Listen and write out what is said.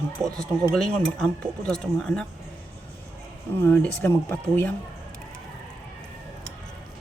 Ampo tas tong kaugalingon, magampo po tas tong mga anak. Di sila magpatuyang.